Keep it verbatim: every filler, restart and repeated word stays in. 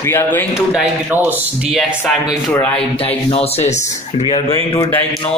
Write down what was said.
We are going to diagnose D X. I'm going to write diagnosis. We are going to diagnose.